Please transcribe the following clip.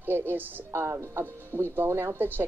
It is, we bone out the chicken.